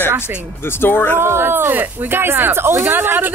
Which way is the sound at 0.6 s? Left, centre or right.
Left.